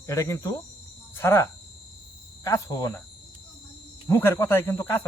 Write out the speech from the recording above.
এটা কিন্তু ছাড়া কাজ হবো না, মুখের কথায় কিন্তু কাজ।